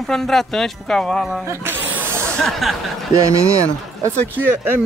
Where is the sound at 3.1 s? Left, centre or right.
Right.